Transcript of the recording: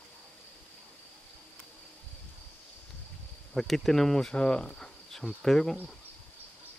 Aquí tenemos a San Pedro.